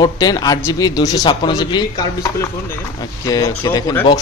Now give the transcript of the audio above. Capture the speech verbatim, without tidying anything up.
Note ten আট GB দুশো ছাপ্পান্ন GB. Curve display phone দেখেন। ওকে ওকে দেখেন। বক্স।